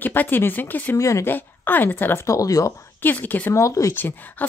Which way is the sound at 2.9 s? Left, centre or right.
Left.